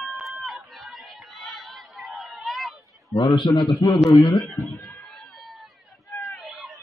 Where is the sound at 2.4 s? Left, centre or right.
Centre.